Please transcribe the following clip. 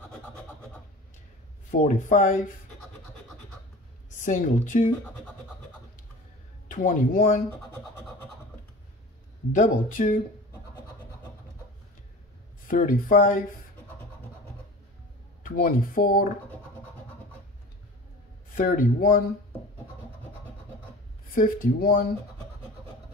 45, single 2, 21, double 2, 35, 24, 31, 51,